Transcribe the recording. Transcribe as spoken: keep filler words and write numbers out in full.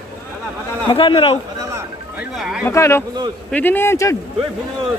Magkano raw? Magkano? Pwede na yan, Chard.